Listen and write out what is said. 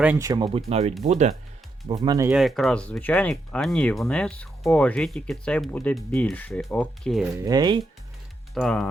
Ренче, мабуть, навіть буде. Бо в мене є якраз звичайний. А ні, вони схожі, тільки цей буде більший. Окей. Так.